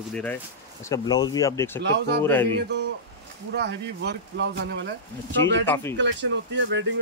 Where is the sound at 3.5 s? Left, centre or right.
Right.